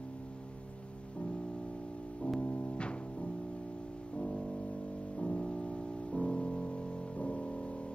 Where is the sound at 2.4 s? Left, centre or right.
Left.